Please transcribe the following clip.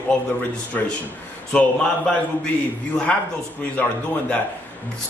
Of the registration. So my advice would be, if you have those screens that are doing that,